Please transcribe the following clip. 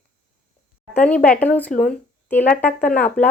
हाताने बॅटर उचलून तेलात टाकताना आपला.